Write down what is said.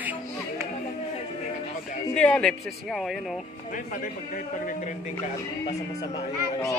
Hindi ah, lepsis nga oh, ayun oh. Ngayon pati kahit pag nag-trending ka at basta masama yung ano.